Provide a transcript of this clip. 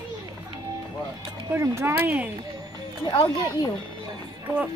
What? But I'm dying. Here, I'll get you. Go up.